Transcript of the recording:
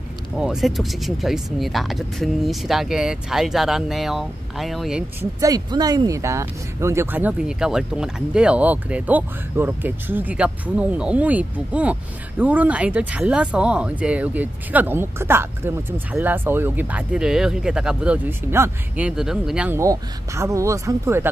세 촉씩 심겨 있습니다. 아주 튼실하게 잘 자랐네요. 아유, 얘 진짜 이쁜 아이입니다. 요 이제 관엽이니까 월동은 안 돼요. 그래도 요렇게 줄기가 분홍 너무 이쁘고, 요런 아이들 잘라서 이제 여기 키가 너무 크다 그러면 좀 잘라서 여기 마디를 흙에다가 묻어주시면 얘네들은 그냥 뭐 바로 상토에다가.